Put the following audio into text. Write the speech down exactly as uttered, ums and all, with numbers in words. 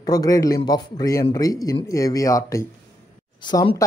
Retrograde limb of re-entry in A V R T. Sometimes